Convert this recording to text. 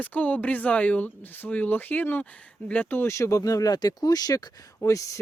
Обов'язково обрізаю свою лохину для того, щоб обновляти кущик. Ось.